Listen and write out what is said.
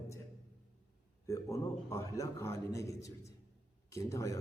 Etti. Ve onu ahlak haline getirdi. Kendi hayatı.